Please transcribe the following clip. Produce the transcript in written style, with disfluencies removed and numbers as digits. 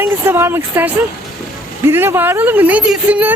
Hangisine bağırmak istersin? Birine bağıralım mı? Neydi isimleri?